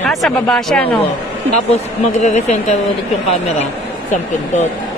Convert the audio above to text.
Ah, sa baba siya, no? Oo. Tapos magre-recenter ulit yung camera, isang pindot.